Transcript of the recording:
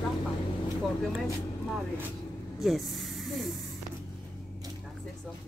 Wrapper for Ogeme's marriage. Yes. Please, you can say something.